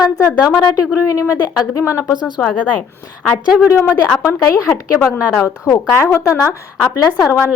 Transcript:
The Marathi गृहिणीमध्ये अगदी मनापासून स्वागत आहे. आजच्या व्हिडिओमध्ये आपण काही हटके बघणार आहोत. हो, काय होतं ना, आपल्या सर्वांना.